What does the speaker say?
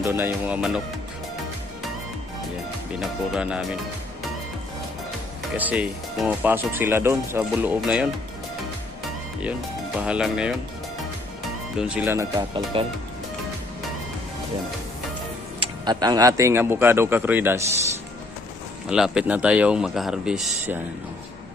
Doon na yung mga manok. Yan, binakura namin. Kasi pumapasok sila doon sa buloob na yon. Yun, pahalang na yon. Doon sila nagkakalkal. Yan. At ang ating avocado, kakruidas, malapit na tayong makaharvest. Yan. Oh.